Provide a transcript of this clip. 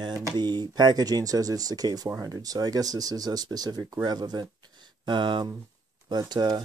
And the packaging says it's the K400, so I guess this is a specific rev of it. But